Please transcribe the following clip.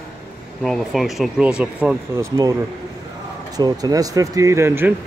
And all the functional grills up front for this motor. So it's an S58 engine.